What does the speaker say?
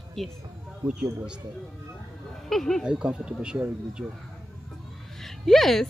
Yes. Which job was that? Are you comfortable sharing the job? Yes.